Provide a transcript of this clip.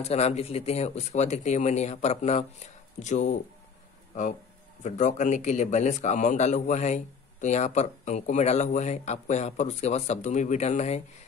का नाम लिख लेते हैं। उसके बाद देखते हैं मैंने यहाँ पर अपना जो विड्रॉ करने के लिए बैलेंस का अमाउंट डाला हुआ है, तो यहाँ पर अंकों में डाला हुआ है। आपको यहाँ पर उसके बाद शब्दों में भी डालना है।